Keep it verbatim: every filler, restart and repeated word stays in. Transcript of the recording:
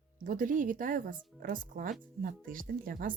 Водолії, вітаю вас! Розклад на тиждень для вас.